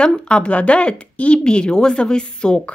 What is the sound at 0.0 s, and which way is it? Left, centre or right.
Speech, centre.